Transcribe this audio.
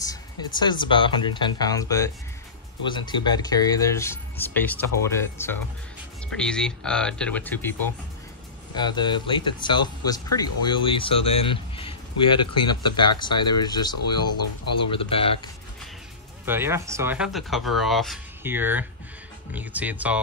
It says it's about 110 pounds, but it wasn't too bad to carry. There's space to hold it, so it's pretty easy. I did it with two people. The lathe itself was pretty oily, so then we had to clean up the backside. There was just oil all over the back. But yeah, so I have the cover off here. You can see it's all